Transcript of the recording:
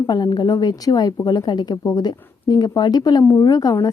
பலன்களும் வெற்றி வாய்ப்புகளும் கிடைக்க போகுது. நீங்கள் படிப்பில் முழு கவனம்.